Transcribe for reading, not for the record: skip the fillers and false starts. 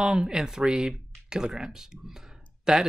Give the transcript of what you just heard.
And 3 kilograms. That